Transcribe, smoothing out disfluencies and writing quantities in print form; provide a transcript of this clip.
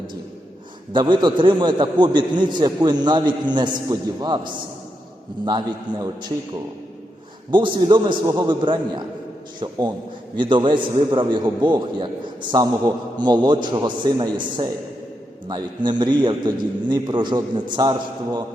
Дім. Давид отримує таку обітницю, якої навіть не сподівався, навіть не очікував. Був свідомий свого вибрання, що он від овець вибрав його Бог як самого молодшого сина Єсея. Навіть не мріяв тоді ні про жодне царство.